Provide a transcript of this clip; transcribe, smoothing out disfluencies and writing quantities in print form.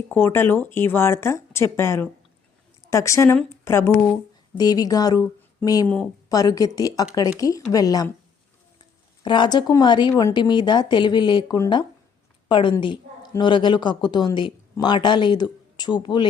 కోటలో ఈ వార్త చెప్పారు. తక్షణం ప్రభువు, దేవిగారు, మేము పరుగెత్తి అక్కడికి వెళ్ళాం. రాజకుమారి ఒంటి మీద తెలివి లేకుండా పడుంది. నురగలు కక్కుతోంది. మాట లేదు, చూపు లేదు.